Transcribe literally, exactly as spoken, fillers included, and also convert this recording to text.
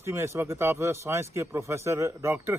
में इस वक्त आप साइंस के प्रोफेसर डॉक्टर।